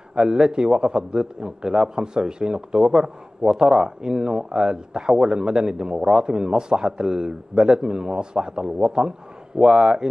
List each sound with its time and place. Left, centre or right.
0.1 s a man's voice: right